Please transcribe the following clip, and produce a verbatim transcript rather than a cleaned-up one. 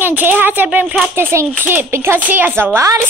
And she hasn't been practicing too because she has a lot of